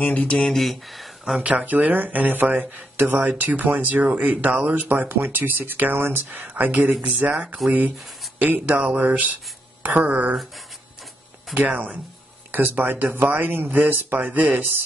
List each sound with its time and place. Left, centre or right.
0.0 s speech: left
0.3 s speech: centre
0.6 s speech: centre
1.5 s speech: right
6.5 s speech: right
8.7 s speech: right
11.5 s speech: right